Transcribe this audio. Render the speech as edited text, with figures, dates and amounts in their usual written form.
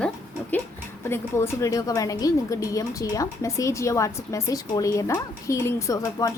Okay, അപ്പോൾ നിങ്ങൾക്ക് personal reading ഒക്കെ വേണമെങ്കിൽ നിങ്ങൾക്ക് DM ചെയ്യാം, മെസ്സേജ് ചെയ്യാം, WhatsApp message, call ചെയ്യേണ്ട. ഹീലിങ്സോ സബ്.